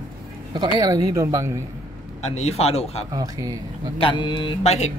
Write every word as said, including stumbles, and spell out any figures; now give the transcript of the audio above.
แล้วก็เอ๊ะอะไรที่โดนบังอยู่นี่ อันนี้ฟาโดครับ โอเค กันใบเทค